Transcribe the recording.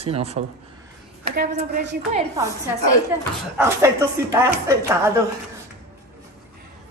Assim não, falou. Eu quero fazer um projetinho com ele, Paulo. Você aceita? Aceito sim, tá aceitado.